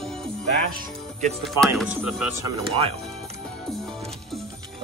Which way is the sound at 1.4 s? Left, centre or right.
Centre.